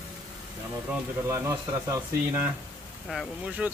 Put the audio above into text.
Siamo pronti per la nostra salsina. Come.